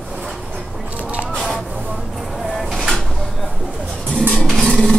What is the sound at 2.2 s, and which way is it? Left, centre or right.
Vehicle, centre.